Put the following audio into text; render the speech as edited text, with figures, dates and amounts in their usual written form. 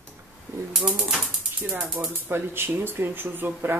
E vamos tirar agora os palitinhos que a gente usou pra